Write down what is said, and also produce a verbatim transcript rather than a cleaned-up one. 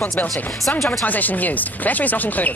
Responsibility. Some dramatisation used. Batteries not included.